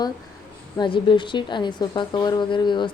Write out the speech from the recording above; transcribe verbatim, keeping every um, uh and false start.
माझी बेडशीट आणि sofa cover वगैरे व्यवस्थित.